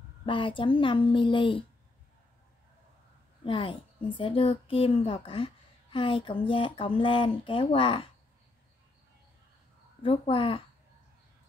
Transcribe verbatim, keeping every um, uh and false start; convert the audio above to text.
ba chấm năm mi li mét. Rồi mình sẽ đưa kim vào cả hai cọng dây, cọng len, kéo qua, rút qua.